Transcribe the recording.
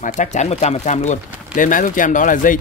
Mà chắc chắn 100% luôn. Lên mã giúp cho em đó là dây.